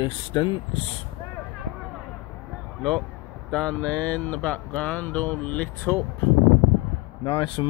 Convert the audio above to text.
Distance. Look down there in the background, all lit up, nice and